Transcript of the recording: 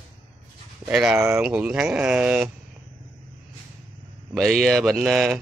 Đây là ông Phùng Thắng bị bệnh.